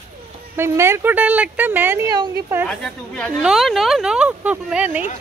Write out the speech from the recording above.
भाई मेरे को डर लगता है, मैं नहीं आऊंगी पास। No no no, मैं नहीं।